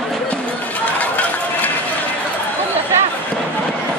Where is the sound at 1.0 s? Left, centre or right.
Left.